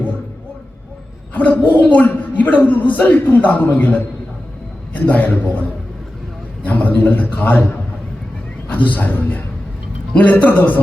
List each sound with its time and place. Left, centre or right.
1.3 s a man's voice: left
5.0 s a man's voice: left
6.7 s a man's voice: left